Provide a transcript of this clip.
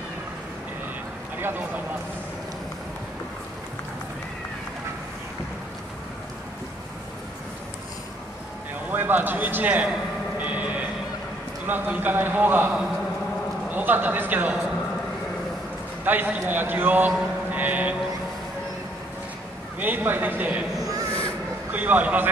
ありがとうございます。思えば11年、うまくいかない方が多かったですけど、大好きな野球を、目いっぱいできて悔いはありません。